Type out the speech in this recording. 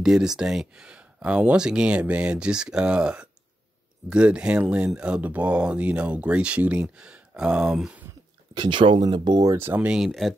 Did his thing. Once again, man, just good handling of the ball, you know, great shooting, controlling the boards. I mean, at